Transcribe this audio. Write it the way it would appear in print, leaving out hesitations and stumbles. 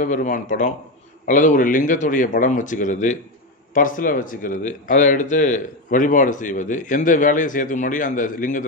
சிவபெருமான் படம் அல்லது ஒரு லிங்கத்துடைய படம் வச்சுக்கிறது, பர்ஸில் வச்சுக்கிறது, அதை எடுத்து வழிபாடு செய்வது, எந்த வேலையை செய்யறதுக்கு முன்னாடி அந்த லிங்கத்தை.